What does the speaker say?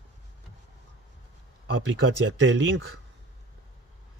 Aplicația T-Link.